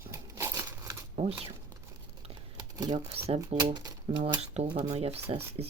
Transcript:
Ой, як все було налаштовано, я все.